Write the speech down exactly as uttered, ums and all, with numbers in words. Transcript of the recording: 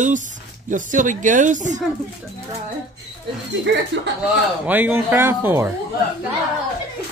Goose? You silly goose. Why are you gonna cry for?